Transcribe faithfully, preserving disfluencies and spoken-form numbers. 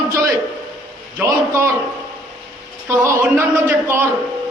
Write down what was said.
অঞ্চলে জল কর সহ অন্যান্য যে কর।